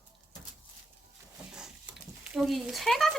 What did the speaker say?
여기 세 가지.